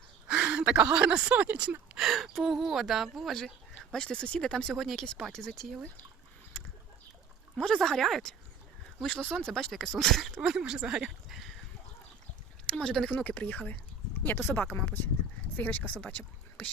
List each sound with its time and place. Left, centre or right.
0.3 s speech: centre
2.0 s speech: centre
7.5 s speech: centre
12.6 s speech: centre; by 14.5 s left
14.5 s speech: left